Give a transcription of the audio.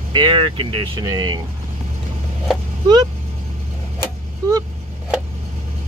Air conditioning. Whoop. Whoop.